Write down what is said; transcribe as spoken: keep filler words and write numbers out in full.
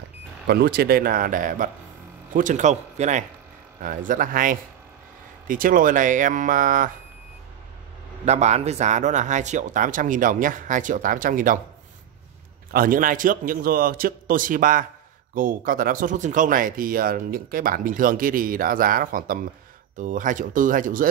Còn nút trên đây là để bật hút chân không phía này. Đấy, rất là hay. Thì chiếc nồi này em đang bán với giá đó là hai triệu tám trăm nghìn đồng nhé, hai triệu tám trăm nghìn đồng. Ở những nay trước, những chiếc Toshiba gù cao tần áp suất hút chân không này thì những cái bản bình thường kia thì đã giá nó khoảng tầm từ hai triệu tư, hai triệu rưỡi.